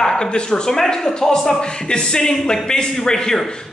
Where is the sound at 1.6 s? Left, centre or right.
Left.